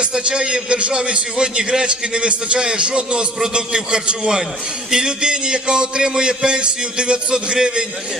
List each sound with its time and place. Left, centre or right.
0.0 s a man's voice: right